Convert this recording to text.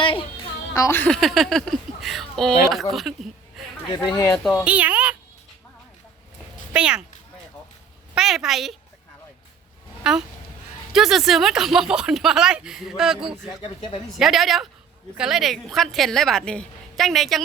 ยเอา โอ้คน จะไปแห่ต่อ อีหยังไปหยังไปให้ไผเอาจุดซื่อๆมันก็มาบ่นว่าอะไร เออกู เดี๋ยวเดี๋ยวเดี๋ยวก็เลยได้คอนเทนต์เลยบาดนี้จังใดจัง